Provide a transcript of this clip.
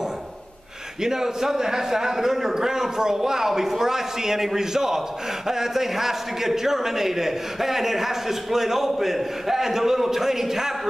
You know, something has to happen underground for a while before I see any results. That thing has to get germinated, and it has to split open, and the little tiny tap